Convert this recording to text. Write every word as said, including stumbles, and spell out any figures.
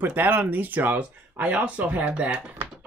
Put that on these jaws. I also have that.